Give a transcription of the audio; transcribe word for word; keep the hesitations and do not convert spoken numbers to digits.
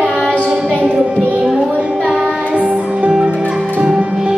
Curajul pentru primul pas.